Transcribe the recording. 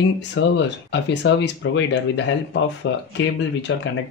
Server of a service provider with the help of cable which are connected.